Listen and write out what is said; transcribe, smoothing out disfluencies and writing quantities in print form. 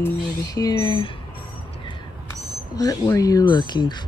Over here, what were you looking for?